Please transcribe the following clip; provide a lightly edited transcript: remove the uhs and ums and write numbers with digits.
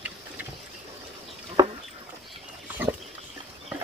(no speech)